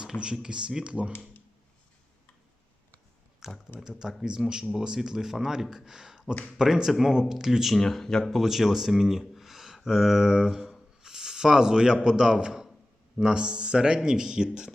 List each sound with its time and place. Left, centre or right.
0.0 s speech: centre
3.4 s speech: centre
7.8 s speech: centre
8.3 s speech: centre
11.0 s a sound: centre
12.0 s speech: centre